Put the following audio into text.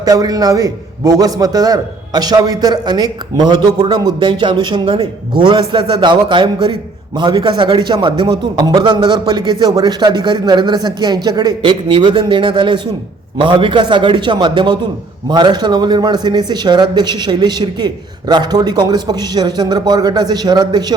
त्यावरील नावे, बोगस मतदार अशा व इतर अनेक महत्त्वपूर्ण मुद्द्यांच्या अनुषंगाने घोळ असल्याचा दावा कायम करीत महाविकास आघाडीच्या माध्यमातून अंबरनाथ नगरपालिकेचे वरिष्ठ अधिकारी नरेंद्र संखे यांच्याकडे एक निवेदन देण्यात आले असून, महाविकास आघाडीच्या माध्यमातून महाराष्ट्र नवनिर्माण सेनेचे शहराध्यक्ष शैलेश शिर्के, राष्ट्रवादी काँग्रेस पक्ष शरदचंद्र पवार गटाचे शहराध्यक्ष.